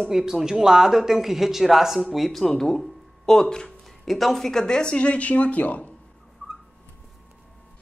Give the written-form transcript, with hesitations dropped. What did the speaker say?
5y de um lado, eu tenho que retirar 5y do outro. Então fica desse jeitinho aqui, ó.